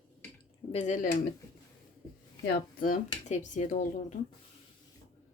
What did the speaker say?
Bezelerimi yaptım. Tepsiye doldurdum.